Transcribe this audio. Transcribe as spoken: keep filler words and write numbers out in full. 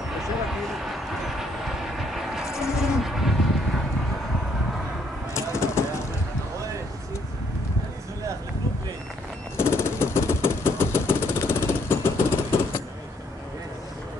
אני זולח לבלופרינט.